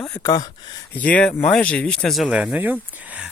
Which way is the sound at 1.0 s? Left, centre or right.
Centre.